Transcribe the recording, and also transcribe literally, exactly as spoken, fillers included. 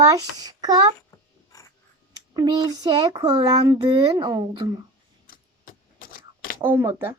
Başka bir şey kullandığın oldu mu? Olmadı.